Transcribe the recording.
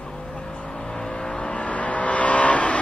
(no speech)